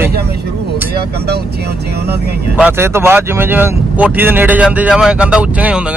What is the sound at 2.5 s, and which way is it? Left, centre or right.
Speech, centre.